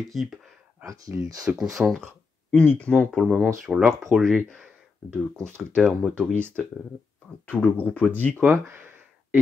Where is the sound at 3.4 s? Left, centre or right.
Centre.